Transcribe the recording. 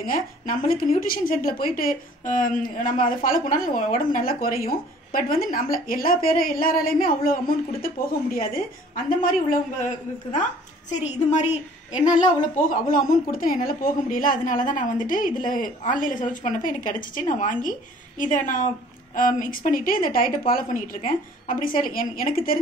நம்மளுக்கு நியூட்ரிஷன் சென்டரில் போயிட்டு நம்ம அதை ஃபாலோ பண்ணாலும் உடம்பு நல்லா குறையும். பட் வந்து நம்மள எல்லாராலையுமே அவ்வளோ அமௌண்ட் கொடுத்து போக முடியாது. அந்த மாதிரி உள்ளவங்களுக்கு தான் சரி, இது மாதிரி என்னால் அவ்வளோ அமௌண்ட் கொடுத்து என்னால் போக முடியல. அதனால தான் நான் வந்துட்டு இதில் ஆன்லைனில் சர்ச் பண்ணப்போ எனக்கு கிடச்சிச்சு. நான் வாங்கி இதை நான் மிக்ஸ் பண்ணிவிட்டு இந்த டயட்டை ஃபாலோ பண்ணிகிட்டு இருக்கேன். அப்படி சரி, எனக்கு தெரிஞ்ச.